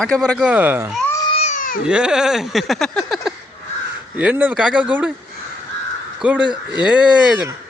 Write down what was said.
காக்கா பறக்கோ. ஏ என்ன காக்கா கூப்பிடு கூப்பிடு. ஏ சொல்லு.